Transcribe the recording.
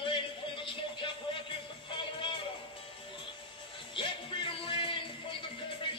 Ring from the snow-capped Rockies of Colorado. Let freedom ring from the